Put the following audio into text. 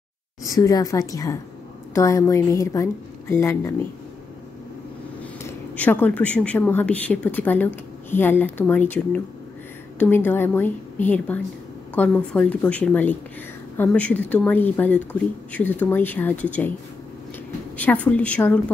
সূরা ফাতিহা। দয়াময় মেহেরবান আল্লাহর নামে। সকল প্রশংসা মহাবিশ্বের প্রতিপালক হে আল্লাহ তোমারই জন্য। তুমি দয়াময় মেহেরবান, কর্মফল দিবসের মালিক। আমরা শুধু তোমারই ইবাদত করি, শুধু তোমারই সাহায্য চাই। সাফল্যের সরল।